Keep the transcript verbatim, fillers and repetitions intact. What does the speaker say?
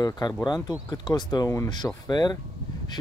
Carburantul, cât costă un șofer.